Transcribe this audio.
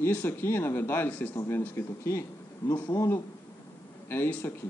Isso aqui, na verdade, que vocês estão vendo escrito aqui, no fundo, é isso aqui.